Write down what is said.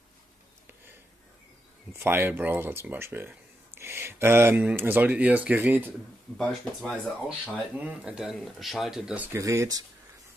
Ein File-Browser zum Beispiel. Solltet ihr das Gerät beispielsweise ausschalten, dann schaltet das Gerät